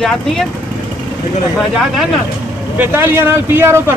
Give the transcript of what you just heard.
अखराजात नहीं है, अखराजात है ना, 42 नाल PRO।